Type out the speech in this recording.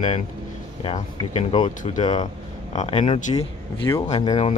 Then yeah, you can go to the energy view, and then on